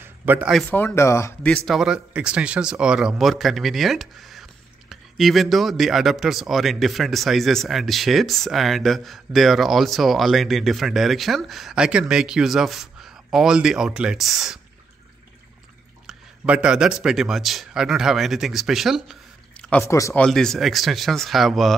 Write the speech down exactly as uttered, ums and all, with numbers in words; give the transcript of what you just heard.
But I found, uh, these tower extensions are, uh, more convenient, even though the adapters are in different sizes and shapes and they are also aligned in different direction. I can make use of all the outlets. But, uh, that's pretty much. I don't have anything special. Of course, all these extensions have, uh,